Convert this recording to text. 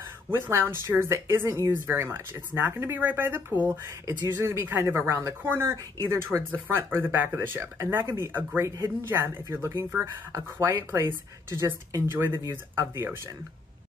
with lounge chairs that isn't used very much. It's not going to be right by the pool. It's usually going to be kind of around the corner, either towards the front or the back of the ship. And that can be a great hidden gem if you're looking for a quiet place to just enjoy the views of the ocean.